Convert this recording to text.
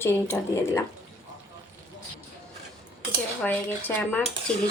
চিনিটা দিয়ে দিলাম। হয়ে গেছে আমার চিলি।